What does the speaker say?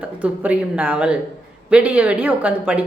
துப்பறியும் நாவல். வெடிய வெடிய உட்காந்து.